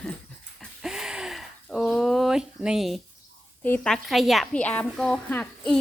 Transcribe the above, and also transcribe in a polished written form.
โอ้ยนี่ ที่ตักขยะพี่อาร์มก็หักอี